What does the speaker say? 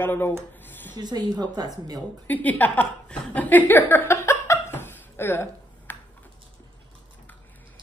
I don't know. Did you say you hope that's milk? Yeah. Okay.